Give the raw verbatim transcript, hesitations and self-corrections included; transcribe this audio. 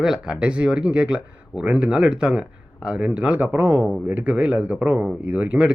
இல்லை. கடைசி வரைக்கும் கேட்கல. ஒரு ரெண்டு நாள் எடுத்தாங்க. ரெண்டு நாளுக்கு அப்புறம் எடுக்கவே இல்லை. அதுக்கப்புறம் இது வரைக்குமே.